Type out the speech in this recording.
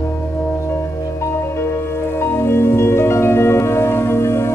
(no speech)